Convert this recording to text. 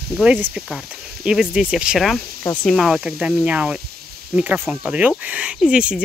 Глэдис Пикард. И вот здесь я вчера снимала, когда меня микрофон подвел. И здесь сидел.